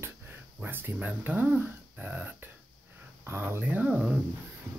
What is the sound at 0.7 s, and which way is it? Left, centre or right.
Speech, right.